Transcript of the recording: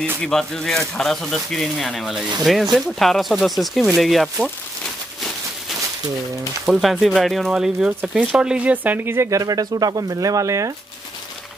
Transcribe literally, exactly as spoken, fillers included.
की बात करें अठारह सौ दस की रेंज में आने वाला है ये। रेंज सिर्फ अठारह सौ दस इसकी मिलेगी आपको। तो full fancy variety होने वाली व्यूअर्स। स्क्रीनशॉट लीजिए, सेंड कीजिए, घर बैठे सूट आपको मिलने वाले हैं।